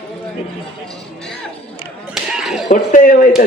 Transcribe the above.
కొడితే ఏమైతుంది?